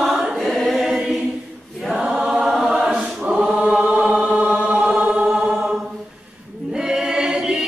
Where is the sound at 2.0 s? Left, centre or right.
Right.